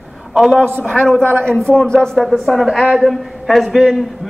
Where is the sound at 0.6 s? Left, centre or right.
Centre.